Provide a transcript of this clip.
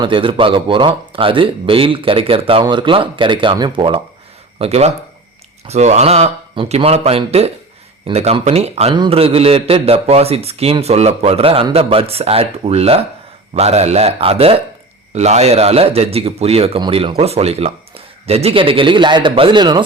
எதிர்பார்க்க போகிறோம். அது பெயில் கிடைக்கிறதாவும் இருக்கலாம், கிடைக்காமையும் போகலாம். ஓகேவா? ஸோ ஆனால் முக்கியமான பாயிண்ட்டு, இந்த company unregulated deposit scheme சொல்லப்படுற அந்த பட்ஸ் ஆக்ட் உள்ள வரலை. அதை லாயரால் ஜட்ஜிக்கு புரிய வைக்க முடியலன்னு கூட சொல்லிக்கலாம். ஜட்ஜி கேட்ட கேள்விக்கு லாயர்கிட்ட பதில் இல்லைன்னு.